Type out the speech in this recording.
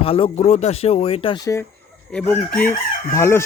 ভালো গ্রোথ আসে, ওয়েট আসে এবং কি ভালো।